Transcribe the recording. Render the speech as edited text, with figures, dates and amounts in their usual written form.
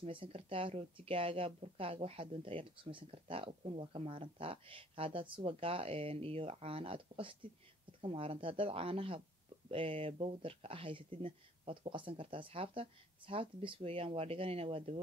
Samaysan kartaa rootigaaga, burkaaga, waxaa doonta ayaad ku samaysan kartaa. Ukun waa ka maarantaa haddaad subaga iyo caano aad ku qastid, waad ka maarantaa. Haddaad caanaha bowdarka ah haysatidna waad ku qasan kartaa, asxaabta. Bis weeyaan, waa dhiganayna, waa.